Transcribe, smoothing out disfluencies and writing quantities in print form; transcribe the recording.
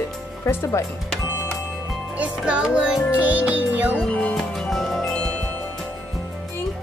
Press the button. It's not one Katie, yo.